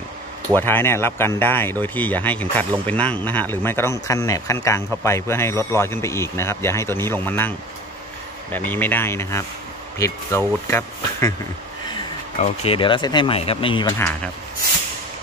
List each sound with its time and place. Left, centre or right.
0.6 s speech: centre